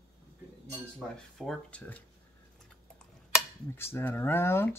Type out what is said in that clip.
I'm going to use my fork to mix that around.